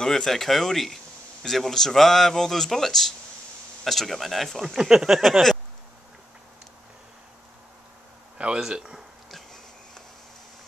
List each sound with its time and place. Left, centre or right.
0.0 s speech: centre
8.4 s speech: centre
9.3 s a sound: centre